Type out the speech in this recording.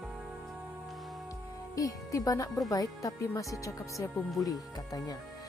Ih, tiba nak berbaik tapi masih cakap saya pembuli, katanya.